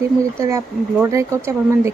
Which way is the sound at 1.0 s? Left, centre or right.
Centre.